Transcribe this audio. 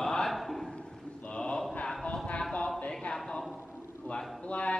Slow, half halt, half halt, big half halt. Collect flag.